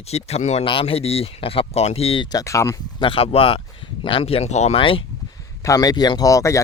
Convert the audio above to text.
คิดคำนวณน้ำให้ดีนะครับ ก่อนที่จะทำนะครับว่าน้ำเพียงพอไหม ถ้าไม่เพียงพอก็อย่า